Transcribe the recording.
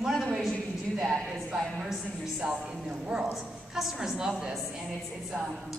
One of the ways you can do that is by immersing yourself in their world. Customers love this, and it's